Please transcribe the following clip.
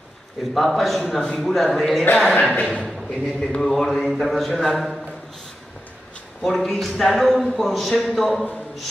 El Papa es una figura relevante en este nuevo orden internacional porque instaló un concepto.